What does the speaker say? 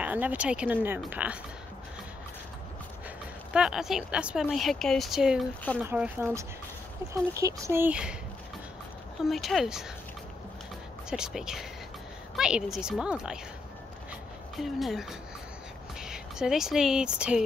I never take an unknown path. But I think that's where my head goes to from the horror films. It kind of keeps me on my toes, so to speak. Might even see some wildlife. You never know. So this leads to